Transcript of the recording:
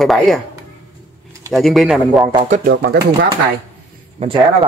7 à. Và viên pin này mình hoàn toàn kích được bằng cái phương pháp này. Mình sẽ đó là.